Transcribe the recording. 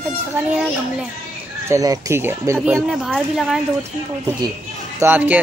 जगह नहीं है ना, गमले। चलें ठीक है, बिल्कुल। हमने बाहर भी लगाए 2-3 पौधे। जी, तो आपके।